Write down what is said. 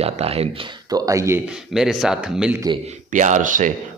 जाता है। तो आइए मेरे साथ मिलके प्यार से।